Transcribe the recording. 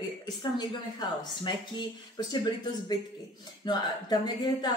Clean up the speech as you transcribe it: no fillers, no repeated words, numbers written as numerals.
Jestli tam někdo nechal smetí, prostě byly to zbytky. No a tam, jak je ta